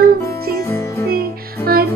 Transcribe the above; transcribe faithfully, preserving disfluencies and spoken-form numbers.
ఆలోచిస్తే.